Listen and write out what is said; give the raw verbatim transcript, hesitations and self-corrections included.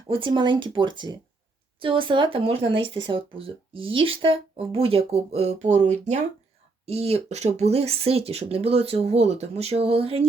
Оці маленькі порції. Цього салата можна наїстися от пузу. Їжте в будь-яку пору дня, і щоб були ситі, щоб не було цього голоду, тому що організм